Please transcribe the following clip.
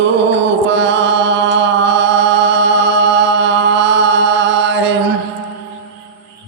উপায়।